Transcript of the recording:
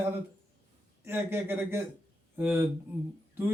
হাতত 1 1 1 2।